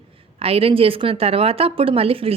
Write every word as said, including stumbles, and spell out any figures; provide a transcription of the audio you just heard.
Iron చేసుకున్న తర్వాత అప్పుడు మళ్ళీ ఫ్రిల్స్.